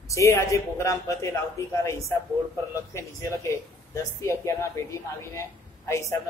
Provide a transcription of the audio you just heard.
જે આજે પ્રોગ્રામ પતે, આવતીકાલે હિસાબ બોર્ડ પર લખે, નીચે લખે, 10થી 11ના પેઢીમાં આવીને આ હિસાબના.